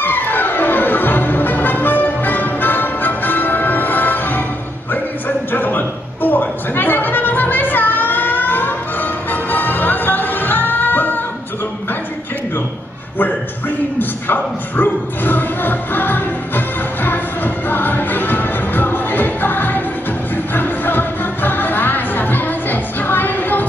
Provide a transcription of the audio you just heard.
Ladies and gentlemen, boys and 大家跟 girls, 他们挥挥手，双手举高。 Welcome to the Magic Kingdom, where dreams come true. 哇，小朋友整齐划一的动。